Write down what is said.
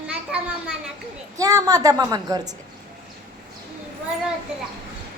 માધા મામાના ઘરે. ક્યાં માધા મામાનું ઘર છે? વડોદરા.